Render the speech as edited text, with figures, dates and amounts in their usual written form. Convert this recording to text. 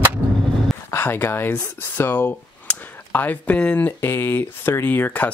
Hi guys, so I've been a 30-year customer.